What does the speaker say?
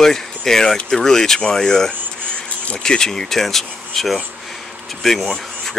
And it's my kitchen utensil, so it's a big one.